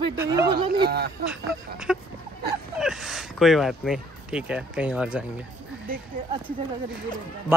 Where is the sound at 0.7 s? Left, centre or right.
Right.